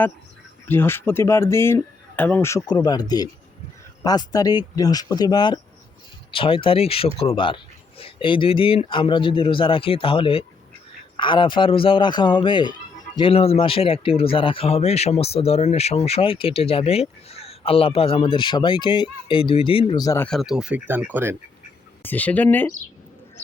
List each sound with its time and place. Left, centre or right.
0.7 s speech: centre
20.2 s speech: centre
22.0 s speech: centre